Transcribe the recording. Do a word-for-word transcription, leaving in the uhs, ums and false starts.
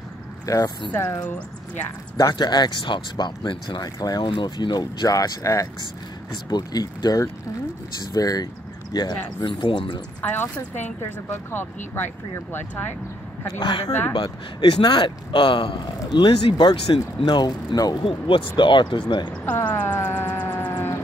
Definitely. So, yeah. Doctor Axe talks about bentonite clay. I don't know if you know Josh Axe, his book Eat Dirt, mm-hmm. which is very, yeah, yes. informative. I also think there's a book called Eat Right for Your Blood Type. Have you heard of that? I heard about that. It's not uh, Lindsey Berkson. No, no. Who? What's the author's name? Uh,